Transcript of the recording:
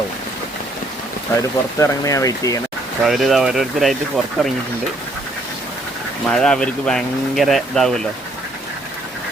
അവർ പുറത്തിറങ്ങണ ഞാൻ വെയിറ്റ് ചെയ്യണം. അപ്പോൾ അവർ ഓരോരുത്തരായിട്ട് പുറത്തിറങ്ങിയിട്ടുണ്ട്. മഴ അവർക്ക് ഭയങ്കര ഇതാവുമല്ലോ.